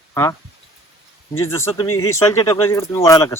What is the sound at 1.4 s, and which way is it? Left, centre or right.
Speech, centre.